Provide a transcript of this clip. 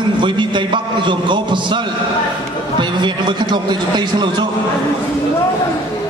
Voi hnih tei bak i zuam ko pasal. Pei vek voi khat lawng te cu tei salo cu.